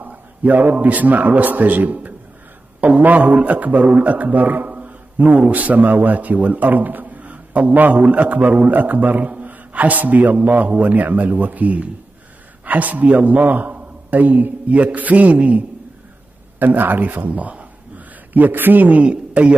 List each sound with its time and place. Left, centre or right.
0.0 s a sound: right
0.7 s a man's voice: right
16.5 s a man's voice: right